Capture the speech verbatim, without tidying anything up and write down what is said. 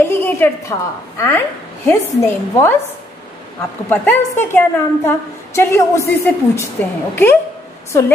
Alligator था and his name was, आपको पता है उसका क्या नाम था? चलिए उसी से पूछते हैं। Okay, so.